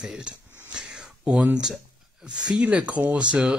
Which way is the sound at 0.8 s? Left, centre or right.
Centre.